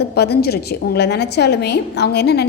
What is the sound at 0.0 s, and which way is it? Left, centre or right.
A woman's voice, left.